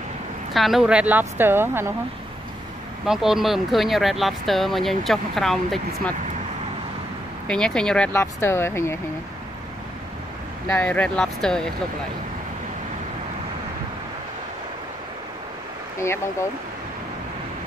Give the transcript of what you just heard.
ខាងនោះ Red Lobster ខាងនោះបងប្អូនមើលមិនឃើញ Red Lobster មកខ្ញុំចុះក្រោមបន្តិចពីស្មាត់ឃើញទេឃើញ Red Lobster ឃើញទេឃើញទេដែល Red Lobster it look like ឃើញទេបងប្អូន?